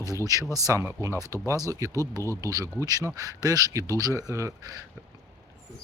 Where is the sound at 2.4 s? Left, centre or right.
Right.